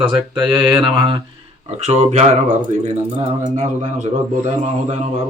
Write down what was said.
శక్తయే నమః. అక్షోభ్యాయ నమః. భారతీ నందనాయ గంగాసుతాయ శిరోద్భూతాయ మహూతాయ.